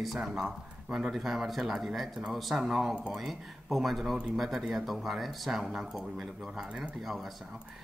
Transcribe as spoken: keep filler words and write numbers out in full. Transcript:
Sum now ဒီမှာ notify မှာတစ်ချက်လာကြည့်လိုက်ကျွန်တော်တို့ sum now ကိုခေါ်ရင်ပုံမှန်ကျွန်တော်တို့ဒီ method တွေကသုံးထားတယ် sum ကိုလှမ်းခေါ်ပေးမယ်လို့ပြောထားတယ်နော်ဒီအောက်က sum။